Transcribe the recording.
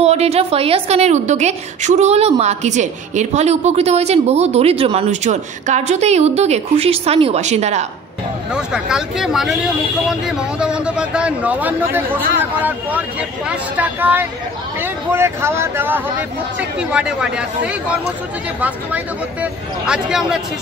Coordinator Faiyaz খানের উদ্যোগে শুরু হলো মা কিচেন। এর ফলে উপকৃত হয়েছেন বহু দরিদ্র মানুষজন। কার্যত এই উদ্যোগে খুশি স্থানীয় বাসিন্দারা। নমস্কার। কালকে মাননীয় মুখ্যমন্ত্রী মমতা বন্দ্যোপাধ্যায় নবান্নতে ঘোষণা করার পর যে 5 টাকায় পেট ভরে খাওয়া দেওয়া হবে প্রত্যেকটি ওয়ার্ডে ওয়ার্ডে, আর সেই কর্মসূচিকে বাস্তবায়িত করতে আজকে আমরা